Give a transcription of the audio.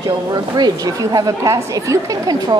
Over a bridge. If you have a pass, if you can control.